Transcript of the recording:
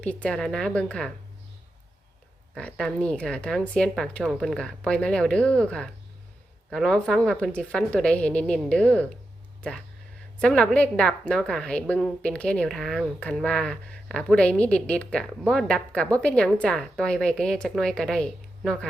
พิจารณาเบิ่งค่ะ ก็ตามนี้ค่ะทางเซียนปากช่องเพิ่นก็ปล่อยมาแล้วเด้อค่ะ ก็รอฟังว่าเพิ่นสิฟันตัวใดให้เน้นๆเด้อจ้ะ สำหรับเลขดับเนาะค่ะให้เบิ่งเป็นแค่แนวทางคันว่าผู้ใดมีเด็ดๆก็บ่ดับก็บ่เป็นหยังจ้ะต่อยไว้ก็แน่จักหน่อยก็ได้เนาะค่ะ